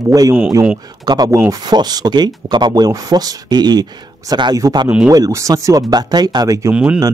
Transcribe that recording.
Wè yon fòs, ok? Ou kapab wè yon fòs, e sa ka rive ou pa menm wè l, ou santi w ap batay avèk yon moun nan.